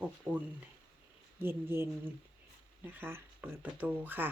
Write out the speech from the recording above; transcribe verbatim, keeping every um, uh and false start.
อบอุ่น เย็นๆนะคะ เปิดประตูค่ะ